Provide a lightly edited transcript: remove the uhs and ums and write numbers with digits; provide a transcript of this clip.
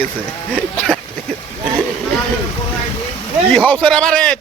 কি হওছে রে বারে?